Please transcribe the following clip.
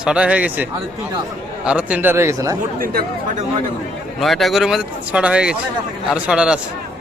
ছটা হয়ে গেছে, আরো তিনটা রয়ে গেছে না? 9টা গরুর মধ্যে ছটা হয়ে গেছে, আর ছটার আছে।